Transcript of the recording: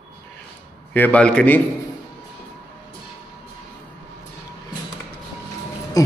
ये बालकनी।